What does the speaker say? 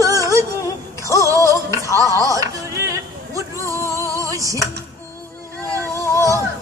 경사를 부르시고.